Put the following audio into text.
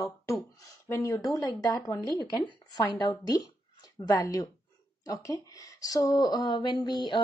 Log2. When you do like that only, you can find out the value. Okay, so when we